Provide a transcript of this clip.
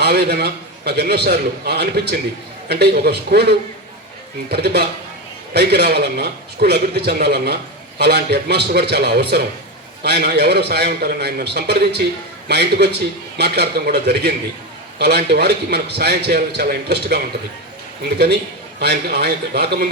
ఆవేదన నాకు ఎన్నోసార్లు అనిపించింది. అంటే ఒక స్కూలు ప్రతిభ పైకి రావాలన్నా, స్కూల్ అభివృద్ధి చెందాలన్నా అలాంటి హెడ్ మాస్టర్ కూడా చాలా అవసరం. ఆయన ఎవరో సాయం ఉంటారని ఆయన సంప్రదించి మా ఇంటికి వచ్చి మాట్లాడటం కూడా జరిగింది. అలాంటి వారికి మనకు సాయం చేయాలని చాలా ఇంట్రెస్ట్గా ఉంటుంది. అందుకని ఆయన రాకముందు.